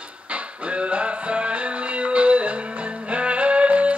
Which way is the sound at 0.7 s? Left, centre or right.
Right.